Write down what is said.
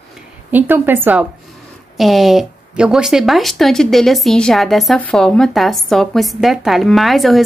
Então, pessoal, eu gostei bastante dele assim, já dessa forma, tá? Só com esse detalhe, mas eu